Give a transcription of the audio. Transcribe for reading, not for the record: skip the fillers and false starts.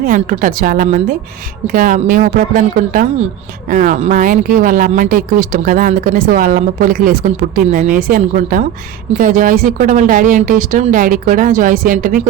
అంటుంటారు చాలామంది. ఇంకా మేము అప్పుడప్పుడు అనుకుంటాం, మా ఆయనకి వాళ్ళ అమ్మ అంటే ఎక్కువ ఇష్టం కదా, అందుకనేసి వాళ్ళ అమ్మ పోలికలు వేసుకుని పుట్టింది అనేసి అనుకుంటాం. ఇంకా జాయ్సీకి కూడా వాళ్ళ డాడీ అంటే ఇష్టం, డాడీకి కూడా జాయ్సీ అంటేనే.